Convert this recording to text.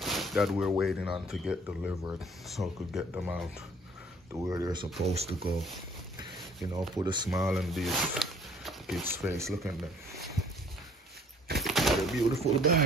that we're waiting on to get delivered so we could get them out to where they're supposed to go. You know, put a smile on these kids' face. Look at them. What a beautiful bag.